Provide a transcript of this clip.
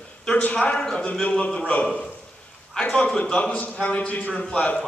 They're tired of the middle of the road. I talked to a Douglas County teacher in Plattsburgh.